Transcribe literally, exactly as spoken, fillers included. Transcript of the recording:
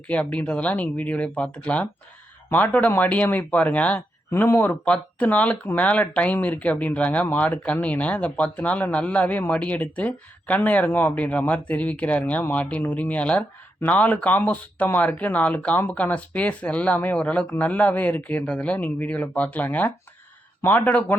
அப்படின்றதெல்லாம் நீங்கள் வீடியோலேயே பார்த்துக்கலாம். மாட்டோட மடியமைப்பு பாருங்க. இன்னமும் ஒரு பத்து நாளுக்கு மேலே டைம் இருக்குது அப்படின்றாங்க மாடு கண்ணு இன. இந்த பத்து நாளில் நல்லாவே மடி எடுத்து கண்ணு இறங்கும் அப்படின்ற மாதிரி தெரிவிக்கிறாருங்க மாட்டின் உரிமையாளர். நாலு காம்பும் சுத்தமாக இருக்குது. நாலு காம்புக்கான ஸ்பேஸ் எல்லாமே ஓரளவுக்கு நல்லாவே இருக்குன்றதில் நீங்கள் வீடியோவில் பார்க்கலாங்க. மாட்டோட குண.